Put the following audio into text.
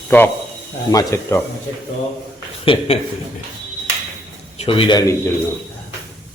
টক, মাছের টক। মাছের টক। ছবি রানির জন্য।